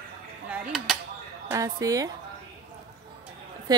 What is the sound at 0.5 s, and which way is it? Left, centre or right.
Mechanisms, centre.